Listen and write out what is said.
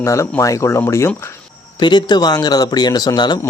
சொன்னாலும் வாங்கிக்கொள்ள முடியும். பிரித்து வாங்குறது அப்படி என்று சொன்னாலும்.